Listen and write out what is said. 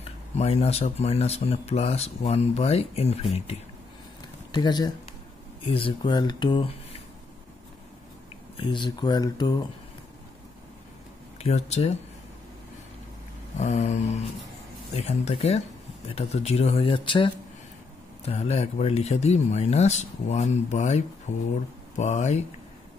Minus of minus মানে plus one by infinity, ঠিক আছে? Is equal to কি হচ্ছে? এখান থেকে এটা তো জিরো হয়ে যাচ্ছে, তাহলে একবারে লিখে দিই, minus one by four pi.